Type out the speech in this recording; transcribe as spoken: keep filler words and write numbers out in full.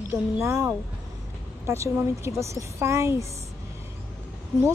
Abdominal, a partir do momento que você faz no